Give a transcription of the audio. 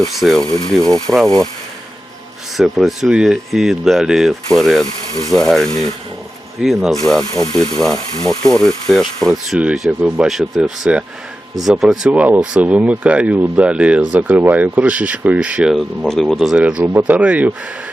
Все вліво-вправо, все працює, і далі вперед загальні і назад. Обидва мотори теж працюють. Як ви бачите, все запрацювало, все вимикаю, далі закриваю кришечкою, ще, можливо, дозаряджу батарею.